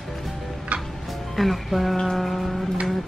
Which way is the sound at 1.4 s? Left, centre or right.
Centre.